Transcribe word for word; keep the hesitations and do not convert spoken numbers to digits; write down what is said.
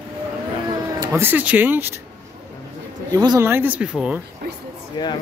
Oh, this has changed. It wasn't like this before. Yeah.